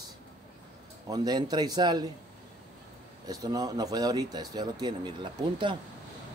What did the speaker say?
Donde entra y sale. Esto no fue de ahorita, esto ya lo tiene. Mire, la punta.